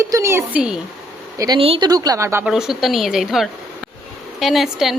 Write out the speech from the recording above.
তো নিয়ে এসছি, এটা নিয়েই তো ঢুকলাম। আর বাবার ওষুধটা নিয়ে যাই, ধর। এনে স্ট্যান্ড।